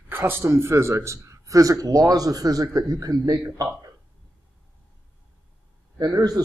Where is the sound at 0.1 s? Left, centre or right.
Right.